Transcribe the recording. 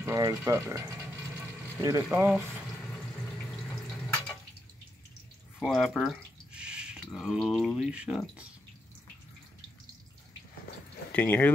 All right, it's about to hit it off. Flapper slowly shuts. Can you hear